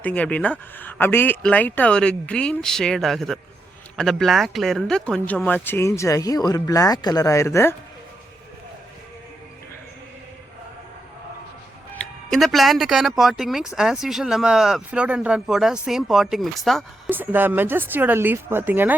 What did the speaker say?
பார்த்தீங்க அப்படின்னா அப்படியே லைட்டாக ஒரு க்ரீன் ஷேட் ஆகுது. அந்த பிளாக்லேருந்து கொஞ்சமாக சேஞ்ச் ஆகி ஒரு பிளாக் கலர் ஆயிடுது. இந்த பிளான்ட்டுக்கான potting mix as usual நம்ம ஃபிலோடென்ட்ரான் போட same potting mix தான். இந்த மெஜஸ்டியோட லீஃப் பார்த்தீங்கன்னா